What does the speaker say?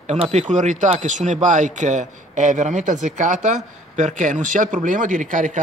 È una peculiarità che su un'e-bike è veramente azzeccata, perché non si ha il problema di ricaricare.